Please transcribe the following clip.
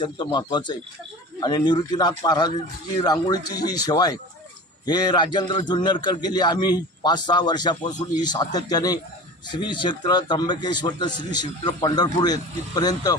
अत्यंत महत्त्वाचं आहे. आणि निवृत्तीनाथ महाराजांची रांगोळीची जी सेवा आहे, हे राजेंद्र जुन्नरकर गेली आम्ही 5-6 वर्षापासून ही सातत्याने श्री क्षेत्र त्र्यंबकेश्वर तर श्री क्षेत्र पंढरपूर तिथपर्यंत.